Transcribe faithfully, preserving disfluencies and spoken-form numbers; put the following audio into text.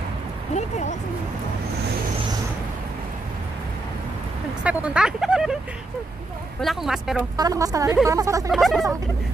Malamig kaya? Saan tayo pupunta? Wala akong mask pero Para mag-mask ka na rin. Para mas mataas pa yung mask mo sa akin.